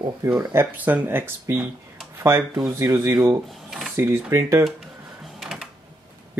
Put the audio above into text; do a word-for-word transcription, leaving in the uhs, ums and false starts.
Of your Epson X P five two zero zero series printer.